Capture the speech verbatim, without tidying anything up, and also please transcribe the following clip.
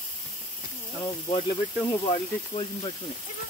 ఒక బాటిల్ పెట్టి ఇంకో బాటిల్ తెచ్చుకోవాల్సింది పట్టుకుని.